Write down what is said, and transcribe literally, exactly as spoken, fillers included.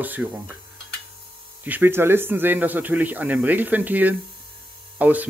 Ausführung. Die Spezialisten sehen das natürlich an dem Regelventil. Aus